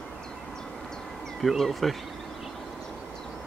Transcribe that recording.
Beautiful little fish.